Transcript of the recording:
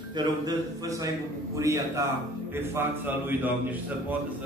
Te rog, fă să aibă bucuria Ta pe fața lui, Doamne, și să poată să